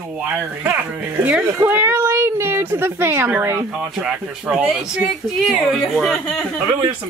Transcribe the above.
Wiring through here. You're clearly new to the family. Contractors for all this They tricked you. Work. I bet we have some.